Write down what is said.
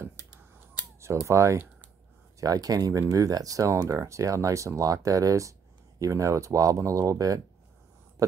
So if I, see, I can't even move that cylinder. See how nice and locked that is, even though it's wobbling a little bit. But